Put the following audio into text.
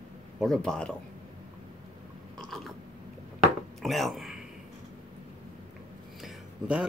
Or a bottle. Well, that